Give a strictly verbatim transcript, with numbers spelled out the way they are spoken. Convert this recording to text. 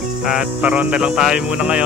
At paronda lang tayo muna ngayon.